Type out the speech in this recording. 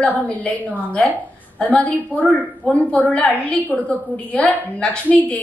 உலகம் இல்லைன்னுவாங்க. அது மாதிரி பொருள், பொன் பொருளை அள்ளி கொடுக்கக்கூடிய லக்ஷ்மி.